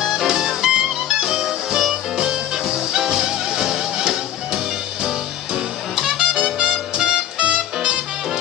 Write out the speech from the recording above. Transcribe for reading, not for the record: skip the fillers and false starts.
(no speech)